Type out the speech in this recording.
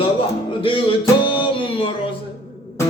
Завадили тому морози.